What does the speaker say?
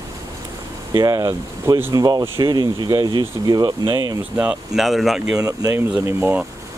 Yeah, police involved shootings, you guys used to give up names. Now they're not giving up names anymore.